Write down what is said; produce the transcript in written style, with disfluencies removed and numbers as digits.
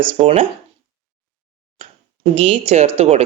Spoon ghee ചേർത്ത് കൊടുക്കുക.